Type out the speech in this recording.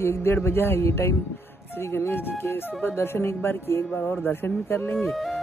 1-1:30 बजा है ये टाइम। श्री गणेश जी के सुबह दर्शन एक बार किए, एक बार और दर्शन भी कर लेंगे।